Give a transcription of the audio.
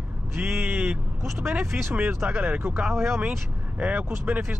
De custo-benefício mesmo, tá, galera? Que o carro realmente, o custo-benefício.